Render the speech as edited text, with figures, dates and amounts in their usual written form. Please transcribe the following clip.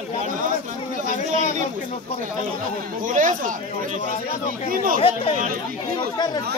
Por eso dijimos.